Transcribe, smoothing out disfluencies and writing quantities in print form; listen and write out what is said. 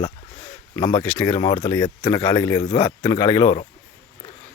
நம்ம கிருஷ்ணகிரி மாவட்டத்தில் எத்தனை காளைகள் இருக்குதோ அத்தனை காளைகளும் வரும்.